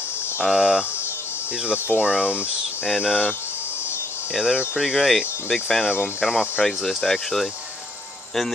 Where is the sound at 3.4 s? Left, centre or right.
Left.